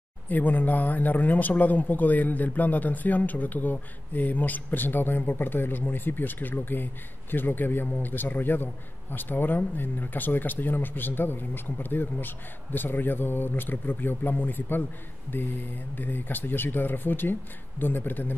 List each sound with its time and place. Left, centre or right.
0.3 s speech: left